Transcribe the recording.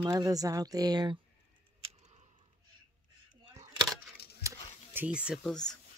Mothers out there, tea sippers.